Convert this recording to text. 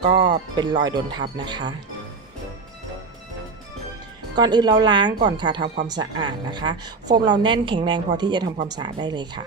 ก็เป็นรอยโดนทับนะคะ ก่อนอื่นเราล้างก่อนค่ะทำความสะอาดนะคะ โฟมเราแน่นแข็งแรงพอที่จะทำความสะอาดได้เลยค่ะ